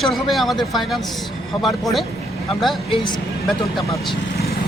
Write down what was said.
হবে আমাদের ফাইন্যান্স হবার পরে আমরা এই বেতনটা পাচ্ছি।